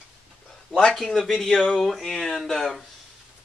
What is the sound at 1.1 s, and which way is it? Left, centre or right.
Speech, centre.